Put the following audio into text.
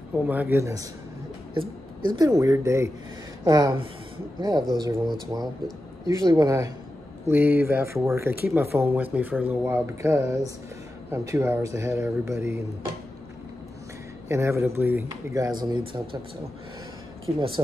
Oh my goodness. It's been a weird day. I have those every once in a while, but usually when I leave after work, I keep my phone with me for a little while because I'm 2 hours ahead of everybody, and inevitably you guys will need something. So keep my cell